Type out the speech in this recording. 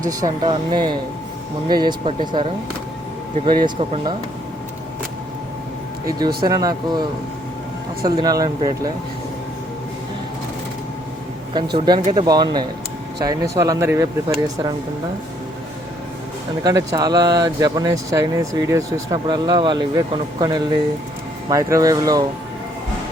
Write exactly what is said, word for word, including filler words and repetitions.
Dish అంటే అన్నీ ముందే చేసి పట్టేశారు, ప్రిపేర్ చేసుకోకుండా. ఇది చూస్తేనే నాకు అసలు తినాలనిపించట్లే, కానీ చూడ్డానికైతే బాగున్నాయి. చైనీస్ వాళ్ళందరూ ఇవే ప్రిఫర్ చేస్తారు అనుకుంటా, ఎందుకంటే చాలా Japanese Chinese videos చూసినప్పుడల్లా వాళ్ళు ఇవే కొనుక్కొని వెళ్ళి మైక్రోవేవ్లో.